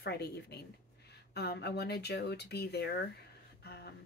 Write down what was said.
Friday evening. I wanted Joe to be there.